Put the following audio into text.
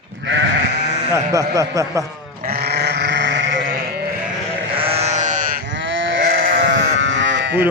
Bəh, bəh, bəh, bəh, bəh. Buyurun.